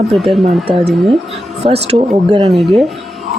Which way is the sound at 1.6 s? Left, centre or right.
Right.